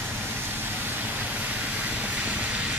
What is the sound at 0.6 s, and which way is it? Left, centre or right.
Vehicle, right.